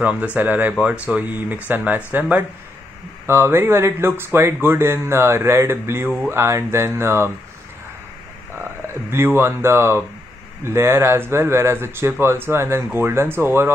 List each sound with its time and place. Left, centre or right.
0.0 s speech: centre; by 7.2 s right
9.1 s speech: right